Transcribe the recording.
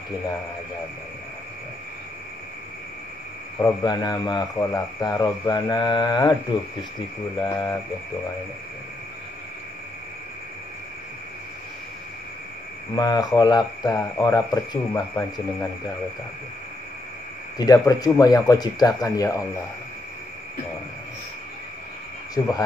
Qina adzabannar. Rabbana ma khalaqta, Rabbana duh Gusti kula dongane. Ma khalaqta, ora percuma panjenengan gawe kabeh. Tidak percuma yang kau ciptakan ya Allah. Subhanallah.